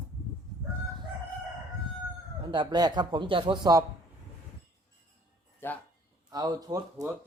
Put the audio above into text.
อันดับแรกครับผมจะทดสอบ จะเอาชุดหัว